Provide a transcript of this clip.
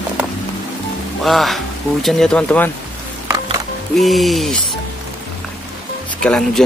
Wah, hujan ya teman-teman. Wih, sekalian hujan.